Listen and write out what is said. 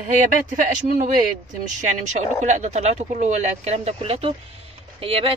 هي بقت تفقش منه بيض، مش يعني مش هقول لكم لا ده طلعته كله ولا الكلام ده كلته، هي بقت.